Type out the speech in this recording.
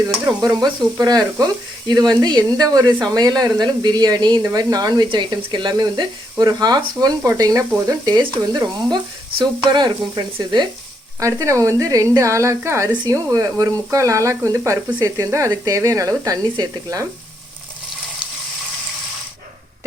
இது வந்து ரொம்ப ரொம்ப சூப்பராக இருக்கும். இது வந்து எந்த ஒரு சமையலாக இருந்தாலும் பிரியாணி இந்த மாதிரி நான்வெஜ் ஐட்டம்ஸ்க்கு எல்லாமே வந்து ஒரு ஹாஃப் ஸ்பூன் போட்டிங்கன்னா போதும், டேஸ்ட் வந்து ரொம்ப சூப்பராக இருக்கும் ஃப்ரெண்ட்ஸ். இது அடுத்து நம்ம வந்து 2 ஆளாக்கு அரிசியும் ஒரு 3/4 ஆளாக்கு வந்து பருப்பு சேர்த்துருந்தோம். அதுக்கு தேவையான அளவு தண்ணி சேர்த்துக்கலாம்.